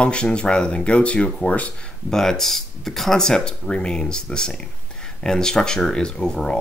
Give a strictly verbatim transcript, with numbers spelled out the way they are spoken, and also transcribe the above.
Functions rather than go to, of course, but the concept remains the same and the structure is overall.